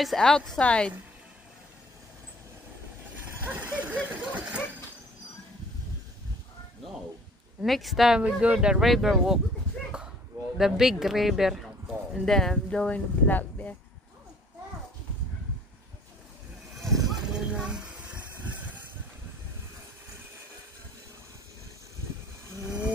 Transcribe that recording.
It's outside. No. Next time we go the river walk. The big river. And then I'm doing the vlog there.